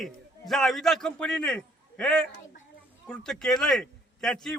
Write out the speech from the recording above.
ज्या अविदा कंपनीने हे कृत्य केलंय त्याची.